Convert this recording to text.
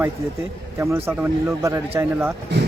माहिती देते. त्यामुळे सर्वांनी लोक भरारी चॅनलला.